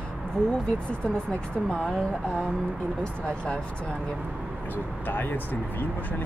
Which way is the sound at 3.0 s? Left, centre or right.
Left.